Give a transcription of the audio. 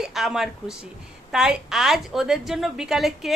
আমার খুশি। তাই আজ ওদের জন্য বিকালে কেক।